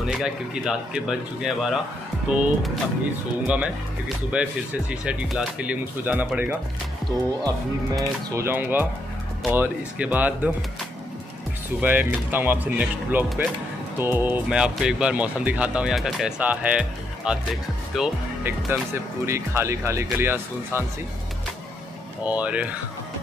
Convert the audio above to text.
सोने का, क्योंकि रात के बज चुके हैं 12। तो अभी सोऊंगा मैं, क्योंकि सुबह फिर से CSAT की क्लास के लिए मुझको जाना पड़ेगा। तो अभी मैं सो जाऊंगा और इसके बाद सुबह मिलता हूँ आपसे नेक्स्ट ब्लॉग पे। तो मैं आपको एक बार मौसम दिखाता हूँ यहाँ का कैसा है। आप देख सकते हो एकदम से पूरी खाली खाली गलियाँ, सुनसान सी। और।